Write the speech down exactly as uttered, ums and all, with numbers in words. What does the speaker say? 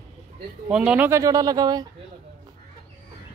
उन दोनों का जोड़ा लगा हुआ है।